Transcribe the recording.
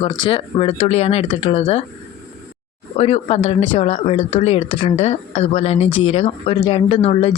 കുറച്ച് വെളുത്തുള്ളിയാണ് എടുത്തിട്ടുള്ളത്. ഒരു 12 ചോള വെളുത്തുള്ളി എടുത്തിട്ടുണ്ട്. അതുപോലെ തന്നെ ജീരകം ഒരു 2 നുള്ള്.